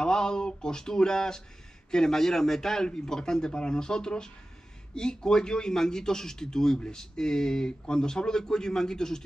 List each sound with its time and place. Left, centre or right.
0.0 s a man's voice: left